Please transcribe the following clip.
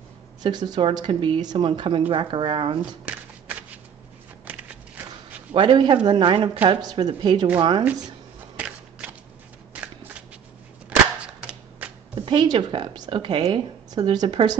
Six of Swords can be someone coming back around. Why do we have the Nine of Cups for the Page of Wands? The Page of Cups. Okay, so there's a person